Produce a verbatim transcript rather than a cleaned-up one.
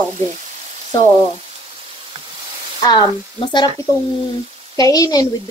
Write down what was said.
So, um, masarap itong kainin with